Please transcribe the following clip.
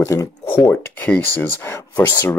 Within court cases for